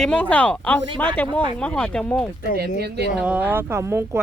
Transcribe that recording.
4 โมงเช้าเอามาจากโมงมาหอดจากโมง 9 โมงกว่า อ๋อ9 โมงกว่า.